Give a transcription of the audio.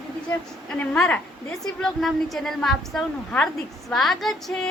દીધી છે અને મારા દેશી બ્લોગ નામની ચેનલમાં આપ સૌનું હાર્દિક સ્વાગત છે.